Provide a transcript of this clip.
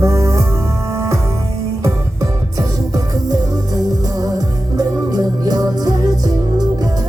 ที่ฉันเป็นคนนั้นตลอดมันหยอกหยอกแท้จริงกัน